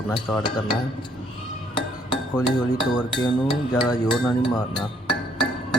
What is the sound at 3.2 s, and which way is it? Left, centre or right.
Music, centre.